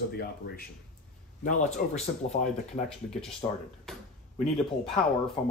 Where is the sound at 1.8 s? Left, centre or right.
Left.